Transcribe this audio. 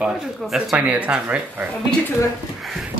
That's plenty of time, right? All right. I'll beat you to it.